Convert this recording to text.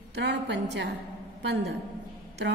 3 પંચા 15. 3.